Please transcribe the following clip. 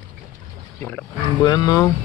Bueno.